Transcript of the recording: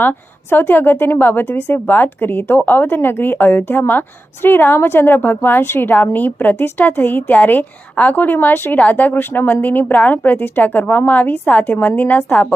સૌથી અગત્યની બાબત વિશે વાત કરીએ તો અવધનગરી અયોધ્યામાં શ્રી રામચંદ્ર ભગવાન શ્રી રામની પ્રતિષ્ઠા થઈ ત્યારે આકોલીમાં શ્રી રાધાકૃષ્ણ મંદિરની પ્રાણ પ્રતિષ્ઠા કરવામાં આવી. સાથે મંદિરના સ્થાપક.